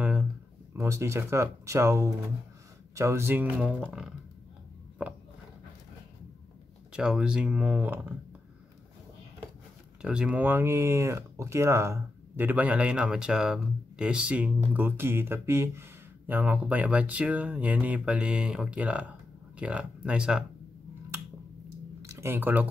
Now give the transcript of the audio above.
Mostly cakap Chow Zing Mo Wang. Chow Zing Mo Wang. Chow Zing Mo Wang ni okey lah. Dia ada banyak lain lah, macam Dashing, Goki. Tapi yang aku banyak baca, yang ni paling okey lah. Okey lah, nice lah. And kalau